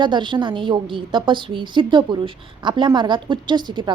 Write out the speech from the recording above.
दर्शनाने योगी, तपस्वी, सिद्ध पुरुष आपल्या मार्गात उच्च स्थिती प्राप्त.